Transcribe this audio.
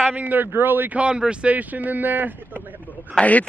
Having their girly conversation in there. I hit